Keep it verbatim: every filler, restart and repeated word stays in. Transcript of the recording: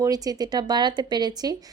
পরিচিতিটা বাড়াতে পেরেছি।